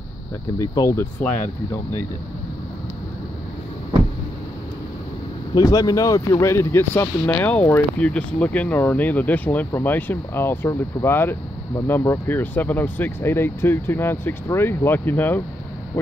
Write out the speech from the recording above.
That can be folded flat if you don't need it. Please let me know if you're ready to get something now, or if you're just looking or need additional information. I'll certainly provide it. My number up here is 706-882-2963. Like you know, we